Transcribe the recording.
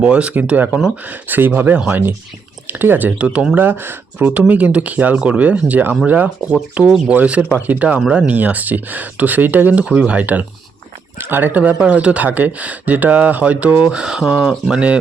বয়স কিন্তু এখনও সেইভাবে হয়নি, ঠিক আছে। তো তোমরা প্রথমেই কিন্তু খেয়াল করবে যে আমরা কত বয়সের পাখিটা আমরা নিয়ে আসছি, তো সেইটা কিন্তু খুবই ভাইটাল। আর একটা ব্যাপার হয়তো থাকে যেটা হয়তো মানে।